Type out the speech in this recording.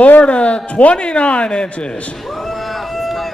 Florida, 29 inches.